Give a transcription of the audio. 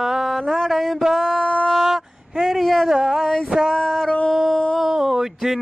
Hadhaynba heryada ay saaro.